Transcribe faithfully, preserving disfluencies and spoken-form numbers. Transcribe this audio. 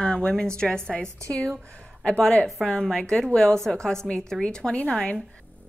Uh, women's dress size two. I bought it from my Goodwill, so it cost me three twenty-nine.